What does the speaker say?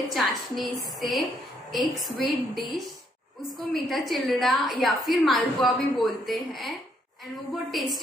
चाशनी से एक स्वीट डिश, उसको मीठा चिलड़ा या फिर मालपुआ भी बोलते हैं एंड वो बहुत टेस्टी।